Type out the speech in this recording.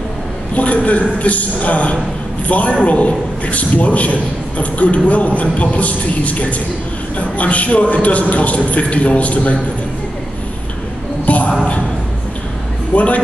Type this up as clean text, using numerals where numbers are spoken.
Look at this viral explosion of goodwill and publicity he's getting. Now, I'm sure it doesn't cost him $50 to make the thing. But when I